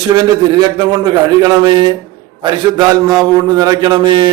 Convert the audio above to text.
യേശുവിന്റെ തിരുരക്തം കൊണ്ട് കഴുകണമേ, പരിശുദ്ധാത്മാവ് കൊണ്ട് നിറയ്ക്കണമേ.